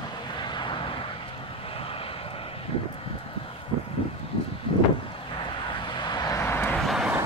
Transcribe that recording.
(no speech)